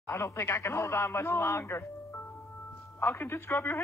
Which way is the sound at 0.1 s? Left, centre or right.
Left.